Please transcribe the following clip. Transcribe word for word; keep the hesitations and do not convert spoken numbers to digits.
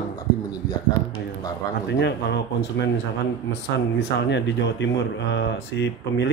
Tapi menyediakan Iya. barang. Artinya kalau konsumen misalkan mesan misalnya di Jawa Timur, eh, si pemilik.